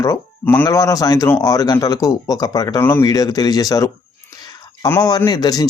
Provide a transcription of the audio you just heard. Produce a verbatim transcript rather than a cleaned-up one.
రావు మంగళవారం సాయంత్రం ఆరు గంటలకు ఒక ప్రకటనలో మీడియాకు తెలియజేశారు. అమ్మవారిని దర్శించ.